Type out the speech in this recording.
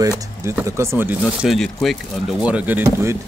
The customer did not change it quick and the water get into it.